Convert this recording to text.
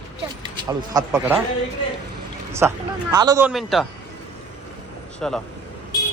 हळूच हात पकडा. आलो 2 मिनिटं. चला.